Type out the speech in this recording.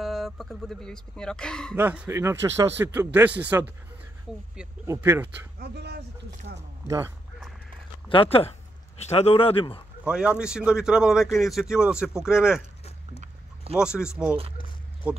Pa kad bude bio ispitni rok. Da, inače sad si tu, gde si sad? U Pirotu. U Pirotu. A dolazi tu stalno. Da. Tata, šta da uradimo? Pa ja mislim da bi trebala neka inicijativa da se pokrene. Nosili smo kod